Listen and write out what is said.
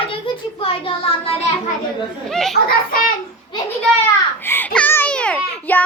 Sadece küçük boyda olanlara yaparım. O da sen ve Niloya. Hayır. Ya.